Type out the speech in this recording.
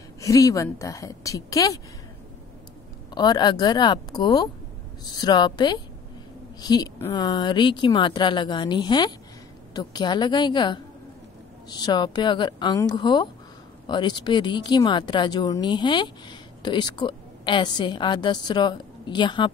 ह्री बनता है, ठीक है। और अगर आपको स्र पे ही री की मात्रा लगानी है तो क्या लगाएगा? स पे अगर अंग हो और इस पे री की मात्रा जोड़नी है तो इसको ऐसे आधा स्र यहाँ।